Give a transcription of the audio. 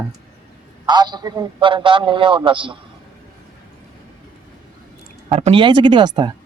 हा, तिथून पर्यंत आम्ही येऊन जातो. अरे पण यायचं किती वाजता?